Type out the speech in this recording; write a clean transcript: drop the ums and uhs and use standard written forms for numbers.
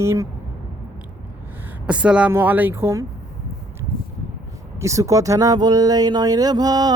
আসসালামু আলাইকুম। কিছু কথা না বললেই নয় রে ভাই।